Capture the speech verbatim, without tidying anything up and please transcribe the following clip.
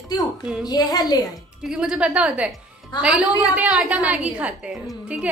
हूँ, ये है ले आए, क्योंकि मुझे पता होता है। हाँ, कई लोग होते हैं आटा मैगी खाते हैं, ठीक है।